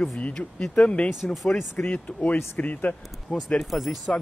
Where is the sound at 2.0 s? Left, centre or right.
Left.